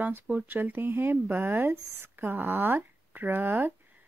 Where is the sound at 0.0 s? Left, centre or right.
Right.